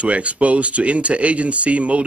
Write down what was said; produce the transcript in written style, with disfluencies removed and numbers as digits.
Were exposed to interagency model.